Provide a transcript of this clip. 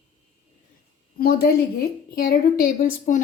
ಮೊದಲಿಗೆ 2 table spoon.